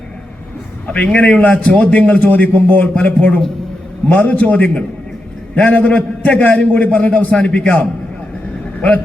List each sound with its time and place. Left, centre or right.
0.9 s a man's voice: left